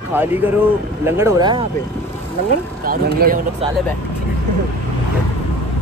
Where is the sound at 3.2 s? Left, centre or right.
Right.